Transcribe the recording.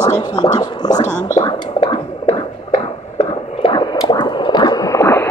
It's definitely different this time.